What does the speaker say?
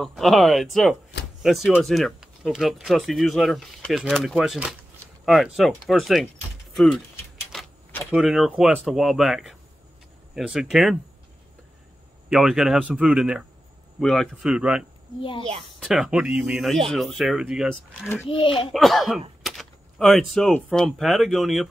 All right, so let's see what's in here. Open up the trusty newsletter in case we have any questions. All right, so first thing, food. I put in a request a while back, and I said, Karen, you always got to have some food in there. We like the food, right? Yes. Yeah. What do you mean? I usually don't share it with you guys. Yeah. All right, so from Patagonia.